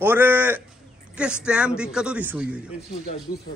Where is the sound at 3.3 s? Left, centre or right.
Left.